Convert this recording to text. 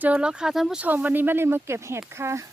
เจอแล้วค่ะท่านผู้ชมวันนี้แม่ลินมาเก็บเห็ดค่ะ